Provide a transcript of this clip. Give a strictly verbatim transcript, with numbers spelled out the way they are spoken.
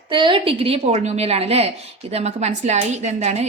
Third degree polynomial ആണ് അല്ലേ? ഇത് നമുക്ക് മനസ്സിലായി. ഇതെന്താണ്?